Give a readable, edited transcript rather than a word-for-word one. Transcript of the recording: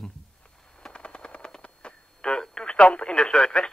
De toestand in de Zuidwest.